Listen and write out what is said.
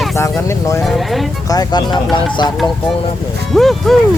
ต่างกันนิดหน่อยนะครับคล้ายกันนะครับลังสาดลองกองนะครับ